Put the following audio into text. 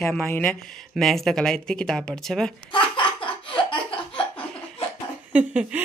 माही ने match the कला इतनी किताब पढ़ छे।